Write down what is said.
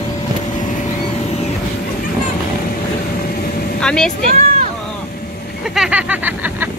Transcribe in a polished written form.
I missed it.